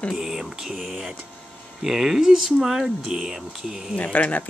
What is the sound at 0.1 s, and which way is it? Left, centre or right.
Speech, centre.